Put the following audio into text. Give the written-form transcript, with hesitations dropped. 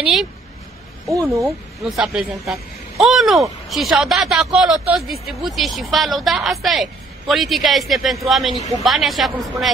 Unu nu s-a prezentat. Unu! Și și-au dat acolo toți distribuție și follow, da, asta e. Politica este pentru oamenii cu bani, așa cum spunea.